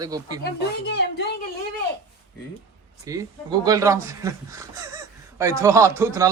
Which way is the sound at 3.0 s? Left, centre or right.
Centre.